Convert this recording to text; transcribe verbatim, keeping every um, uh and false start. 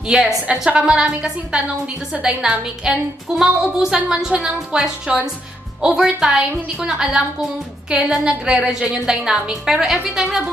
Yes, at saka marami kasing tanong dito sa Dynamic and kung mauubusan man siya ng questions, over time, hindi ko lang alam kung kailan nagre-regen yung Dynamic. Pero every time na